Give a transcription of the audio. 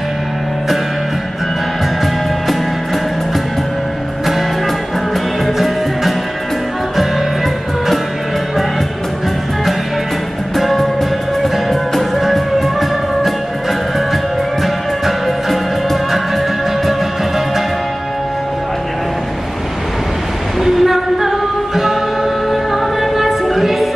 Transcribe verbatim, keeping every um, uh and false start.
難道我對愛情？